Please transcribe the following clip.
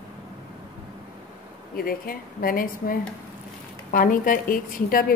ये देखें, मैंने इसमें पानी का एक छींटा भी।